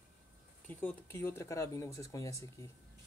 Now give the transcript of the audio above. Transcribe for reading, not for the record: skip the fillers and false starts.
Que outra carabina vocês conhecem aqui?